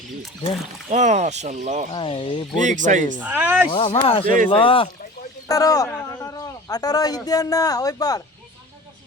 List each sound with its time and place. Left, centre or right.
0.9 s speech: right
1.9 s speech: left
2.6 s speech: right
3.2 s speech: centre
3.7 s a man's voice: left